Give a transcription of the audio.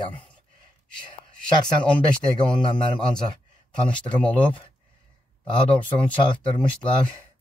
Şəxsən 15 dəqiqə onunla mənim ancaq tanışlığım olub. Daha doğrusu onu çağırtdırmışdılar.